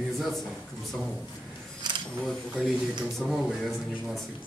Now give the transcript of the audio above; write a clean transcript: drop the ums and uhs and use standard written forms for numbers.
Организация «Комсомол». Вот по линии комсомола я занимался.